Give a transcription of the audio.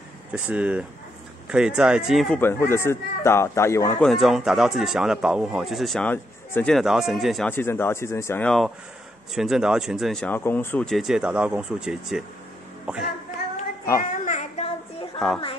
就是可以在精英副本或者是打打野王的过程中打到自己想要的宝物哈，就是想要神剑的打到神剑，想要气针打到气针，想要全阵打到全阵，想要攻速结界打到攻速结界。OK，好，好。